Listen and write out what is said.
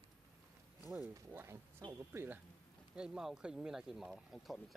មើលអញសោកព្រីឡាថ្ងៃមកឃើញមានតែគេមកអញថតនេះ។